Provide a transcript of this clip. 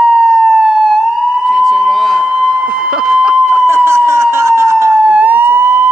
Can't turn it off. It won't turn off.